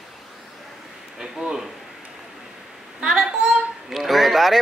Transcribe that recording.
Pul. Tarik, Pul. Tuh, tarik.